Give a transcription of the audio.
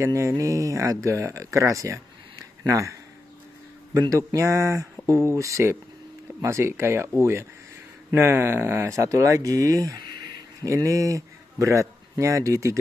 Ini agak keras ya. Nah, bentuknya U shape, masih kayak U ya. Nah, satu lagi ini beratnya di